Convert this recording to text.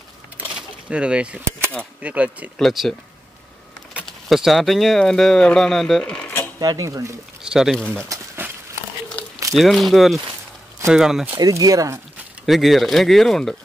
ഇത് റിവേഴ്സ്. ഇത് clutch. Clutch. ഇപ്പോൾ സ്റ്റാർട്ടിങ് അതിന്റെ എവിടെയാണ് അതിന്റെ? സ്റ്റാർട്ടിങ് ഫ്രണ്ടിൽ. Starting front. ഇതെന്തോ ഇത് കാണുന്നത്? ഇത് ഗിയറാണ്. ഇത് ഗിയർ. ഇതിന് ഗിയറും ഉണ്ട്.